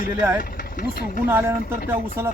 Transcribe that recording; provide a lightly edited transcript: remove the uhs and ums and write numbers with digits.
दिलेले आहेत. ऊस उगून आल्यानंतर त्या ऊसाला.